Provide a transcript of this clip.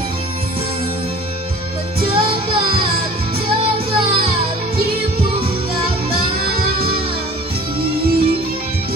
Mencoba, mencoba menipu mati.